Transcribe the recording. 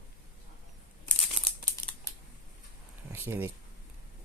อะคริลิก